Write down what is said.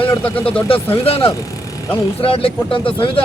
ನೋಡ್ತಕ್ಕಂಥ ದೊಡ್ಡ ಸಂವಿಧಾನ ಅದು. ನಮ್ಮ ಉಸಿರಾಡ್ಲಿಕ್ಕೆ ಕೊಟ್ಟಂಥ ಸಂವಿಧಾನ.